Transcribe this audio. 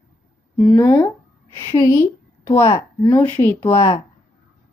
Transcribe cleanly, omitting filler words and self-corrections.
நு ஷி துவ நுஷித்வ.